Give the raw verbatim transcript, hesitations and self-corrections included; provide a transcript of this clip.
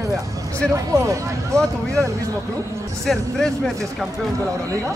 B A? Ser un jugador toda tu vida del mismo club, ser tres veces campeón de la Euroliga.